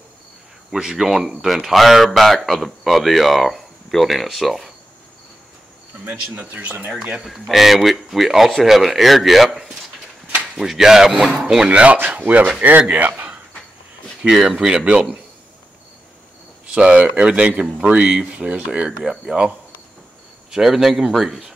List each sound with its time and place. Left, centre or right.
0.7 s speech: centre
6.4 s speech: right
7.2 s speech: centre
12.1 s speech: right
12.7 s speech: right
14.3 s speech: centre
14.7 s speech: centre
16.6 s speech: right
17.9 s speech: centre
20.5 s speech: centre